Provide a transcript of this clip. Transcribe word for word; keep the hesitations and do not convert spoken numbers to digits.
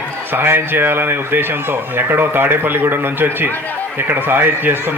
సహాయం చేయాలనే ఉద్దేశంతో ఎక్కడో తాడేపల్లిగూడెం నుంచి వచ్చి ఇక్కడ సహాయం చేస్తున్న.